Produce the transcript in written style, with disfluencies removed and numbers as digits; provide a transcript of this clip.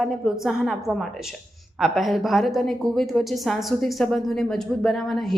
પ્રોત્સાહન આપવા માટે છે. આ પહેલ ભારત અને કુવૈત વચ્ચે સાંસ્કૃતિક સંબંધોને મજબૂત બનાવવાના.